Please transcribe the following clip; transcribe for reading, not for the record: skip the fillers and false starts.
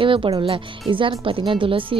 தேவைப்படும்ல. இசானுக்கு பார்த்தீங்கன்னா துளசி.